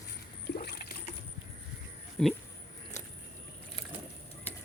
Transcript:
ഇനി.